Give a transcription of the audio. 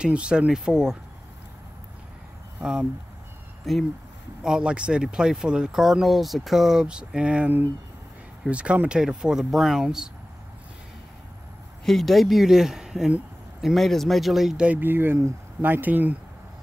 1974. He, like I said, he played for the Cardinals, the Cubs, and he was a commentator for the Browns. He debuted and he made his major league debut in